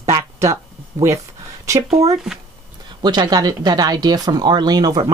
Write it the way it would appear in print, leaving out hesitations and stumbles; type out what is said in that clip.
Backed up with chipboard, which I got that idea from Arlyne over at